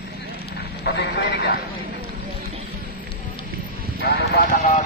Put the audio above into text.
Penting kliniknya. Jangan lupa tanggal.